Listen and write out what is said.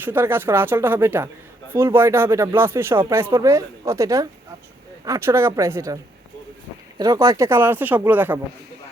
সুতার কাজ করা, আঁচলটা হবে এটা, ফুল বডিটা হবে এটা, ব্লাউজ পিস সহ। প্রাইস পড়বে কত এটা? 800 টাকা প্রাইস এটা। এটার কয়েকটা কালার আছে, সবগুলো দেখাবো।